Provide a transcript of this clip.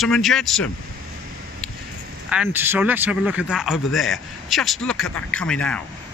And jetsam. And so let's have a look at that over there. Just look at that coming out.